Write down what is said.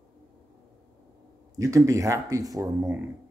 You can be happy for a moment.